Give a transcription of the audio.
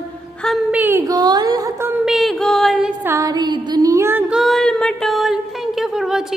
हम भी गोल तुम भी गोल, सारी दुनिया गोल मटोल। Thank you for watching.